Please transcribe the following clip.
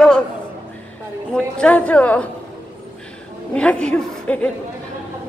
Muchacho, mira qué feo.